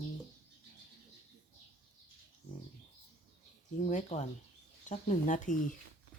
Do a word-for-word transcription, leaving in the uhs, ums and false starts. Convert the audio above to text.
ทิ้งไว้ก่อน สักหนึ่งนาที